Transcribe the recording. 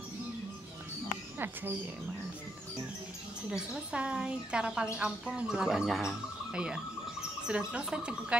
Ajaib ya emang. Sudah selesai. Cara paling ampuh menghilangkan. Cegukannya. Oh, iya. Sudah selesai cegukan.